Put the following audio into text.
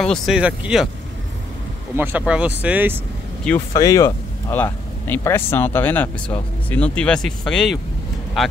Vocês aqui, ó. Vou mostrar pra vocês que o freio, ó, ó lá, tem pressão, tá vendo, pessoal? Se não tivesse freio,